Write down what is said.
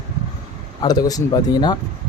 அடுத்த கொஸ்டின் பார்த்தீங்கன்னா,